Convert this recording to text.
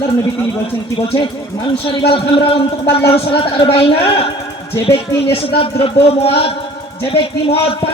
নবী তিনি বলছেন, কি বলছেন? মান শারিবাল খামরা লাম তুকবাল লাহু সালাত আরবাইনা, যে ব্যক্তি নেশাদার দ্রব্য মদ, যে ব্যক্তি মদ পান